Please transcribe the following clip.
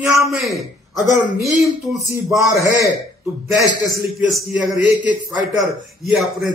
दुनिया में अगर नीम तुलसी बार है तो बेस्ट एस्क्लेपियस की। अगर एक एक फाइटर ये अपने